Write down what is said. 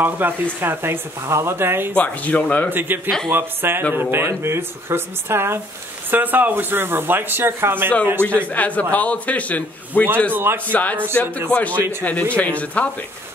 Talk about these kind of things at the holidays. Why? Because you don't know? To get people upset and in bad moods for Christmas time. So as always, remember, like, share, comment. So we just, as a politician, we just sidestep the question and then change the topic.